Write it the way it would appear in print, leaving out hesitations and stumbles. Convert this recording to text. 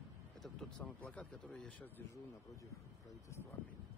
Это тот самый плакат, который я сейчас держу напротив правительства Армении.